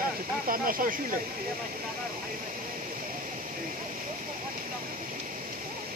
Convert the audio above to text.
Kita masa sule.